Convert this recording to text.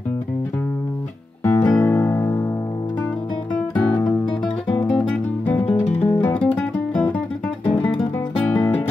(no speech)